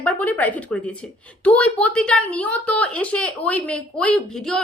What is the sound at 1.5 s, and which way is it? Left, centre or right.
A woman's voice, centre.